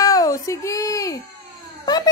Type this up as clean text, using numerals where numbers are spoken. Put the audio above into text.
Sige.